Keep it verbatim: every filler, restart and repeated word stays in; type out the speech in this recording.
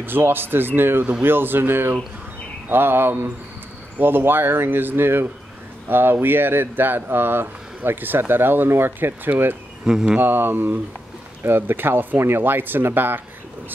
Exhaust is new, the wheels are new, um, all the wiring is new. Uh, we added that, uh, like you said, that Eleanor kit to it. Mm-hmm. Um, uh, the California lights in the back.